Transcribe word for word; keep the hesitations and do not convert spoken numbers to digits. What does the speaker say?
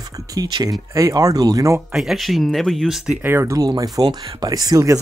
Keychain, A R Doodle. You know, I actually never used the A R Doodle on my phone, but it still gets